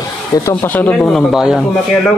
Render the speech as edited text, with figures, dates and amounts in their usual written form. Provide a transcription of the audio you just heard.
Ito ang pasalubong ng bayan.